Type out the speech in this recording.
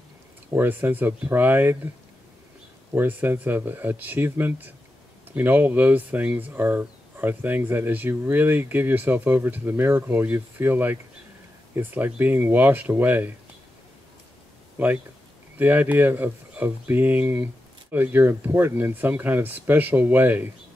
or a sense of pride, or a sense of achievement. I mean, all of those things are things that as you really give yourself over to the miracle, you feel like it's like being washed away. Like the idea of being, that you're important in some kind of special way.